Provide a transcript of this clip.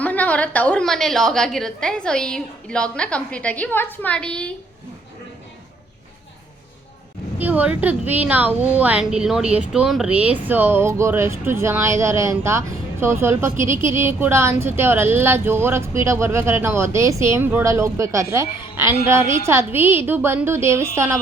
ಅಮ್ಮನವರ ತವ್ರ ಮನೆ ಲಾಗ್ ಆಗಿರುತ್ತೆ. ಸೊ ಈ ಲಾಗ್ನ ಕಂಪ್ಲೀಟಾಗಿ ವಾಚ್ ಮಾಡಿ. ಹೊರಟಿದ್ವಿ ನಾವು. ಆ್ಯಂಡ್ ಇಲ್ಲಿ ನೋಡಿ, ಎಷ್ಟೊಂದು ರೇಸ್ ಹೋಗೋರು ಎಷ್ಟು ಜನ ಇದ್ದಾರೆ ಅಂತ. ಸೊ ಸ್ವಲ್ಪ ಕಿರಿಕಿರಿ ಕೂಡ ಅನಿಸುತ್ತೆ, ಅವರೆಲ್ಲ ಜೋರಾಗಿ ಸ್ಪೀಡಾಗಿ ಬರ್ಬೇಕಾದ್ರೆ, ನಾವು ಅದೇ ಸೇಮ್ ರೋಡಲ್ಲಿ ಹೋಗ್ಬೇಕಾದ್ರೆ. ಆ್ಯಂಡ್ ರೀಚ್ ಆದ್ವಿ. ಇದು ಬಂದು ದೇವಸ್ಥಾನ.